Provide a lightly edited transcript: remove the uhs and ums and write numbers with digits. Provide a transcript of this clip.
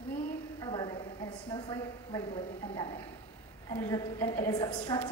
We are living in a snowflake labeling endemic, and it is obstructing.